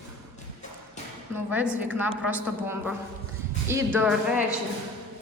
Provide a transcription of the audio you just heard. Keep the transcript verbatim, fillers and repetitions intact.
Ну, вид з вікна просто бомба. І, до речі,